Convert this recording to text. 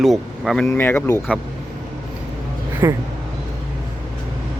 ลูกว่ามันแม่กับลูกครับ